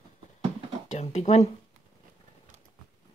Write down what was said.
Do you want a big one?